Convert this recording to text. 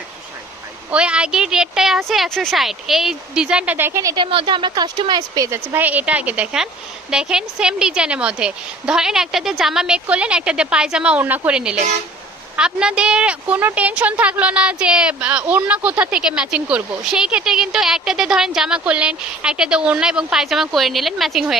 ওই আগের রেটটাই আছে 160। এই ডিজাইনটা দেখেন, এটার মধ্যে আমরা কাস্টমাইজ পেয়ে যাচ্ছি। ভাই এটা আগে দেখেন, দেখেন সেম ডিজাইনের মধ্যে ধরেন একটাতে জামা মেক করলেন, একটাতে পায়জামা ওড়না করে নিলেন, আপনাদের কোনো টেনশন থাকলো না যে ওড়না কোথা থেকে ম্যাচিং করব। সেই ক্ষেত্রে কিন্তু একটাতে ধরেন জামা করলেন, একটাতে ওড়না এবং পায়জামা করে নিলেন, ম্যাচিং হয়ে।